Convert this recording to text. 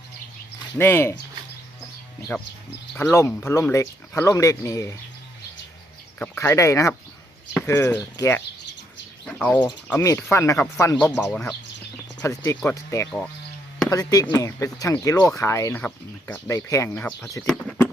นี่ นี่ครับพัดลมเล็กพัดลมเล็กนี่ กับขายได้นะครับ คือแกะ เอามีดฟันนะครับ ฟันเบาๆนะครับ พลาสติกก็จะแตกออก พลาสติกนี่เป็นชั่งกิโลขายนะครับก็ได้แพงนะครับพลาสติก